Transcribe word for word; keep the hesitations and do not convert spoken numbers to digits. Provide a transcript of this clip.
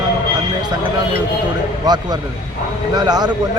അന്ന് സംഘടനാ നേതൃത്വത്തോട് വാക്ക് പറഞ്ഞത്. എന്നാൽ ആറ് കൊല്ലം.